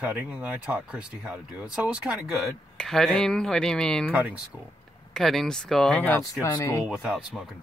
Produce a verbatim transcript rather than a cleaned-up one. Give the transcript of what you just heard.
Cutting, and I taught Christy how to do it. So it was kind of good. Cutting? What do you mean? Cutting school. Cutting school. That's Hang out, skip funny. school without smoking.